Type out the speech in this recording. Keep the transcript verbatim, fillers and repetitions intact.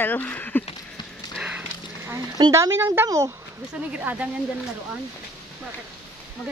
Ang dami ng damo. Gusto ni Adam yan dyan laruan. Bakit?